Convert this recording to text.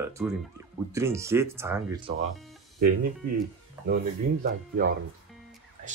Зүгээр юм өдрийн LED цагаан гэрэл байгаа. Тэгээ энийг би нөгөө нэг ring light-ийн оронд.